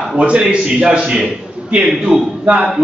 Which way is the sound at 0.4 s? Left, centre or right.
Centre.